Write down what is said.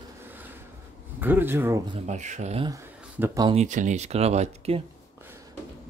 Гардеробная большая. Дополнительно есть кроватки.